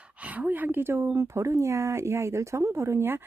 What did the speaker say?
아우, 향기 좋은 보로니아. 이 아이들 정 보로니아.